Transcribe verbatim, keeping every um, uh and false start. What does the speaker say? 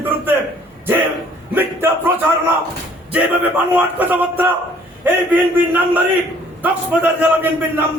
বিরুদ্ধে যে মিথ্যা প্রচারণা, যেভাবে বানোয়াট কথাবার্তা, এই বিএনপির নামধারী কক্সবাজার জেলা বিএনপির নাম।